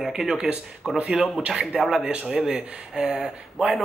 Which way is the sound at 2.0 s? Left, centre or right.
Centre.